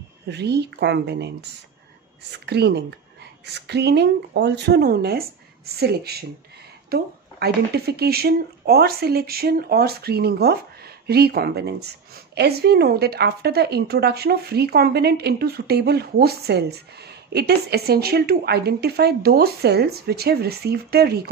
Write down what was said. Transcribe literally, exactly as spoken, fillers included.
Recombinants. Screening. Screening also known as selection. So identification or selection or screening of recombinants. As we know that after the introduction of recombinant into suitable host cells, it is essential to identify those cells which have received the recombinant.